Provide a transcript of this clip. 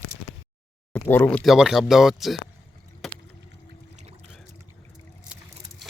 পরবর্তী আবার খ্যাপ দেওয়া হচ্ছে।